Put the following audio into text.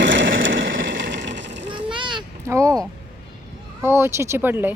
हो हो, चिची पडलंय.